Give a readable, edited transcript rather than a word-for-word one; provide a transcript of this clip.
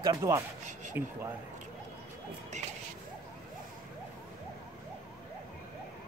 कर दो आप इनको आ रहे।